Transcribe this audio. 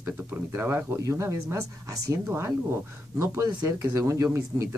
Respeto por mi trabajo. Y una vez más, haciendo algo. No puede ser que según yo mi